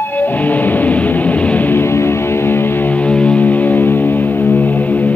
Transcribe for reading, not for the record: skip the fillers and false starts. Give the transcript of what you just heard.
(no speech)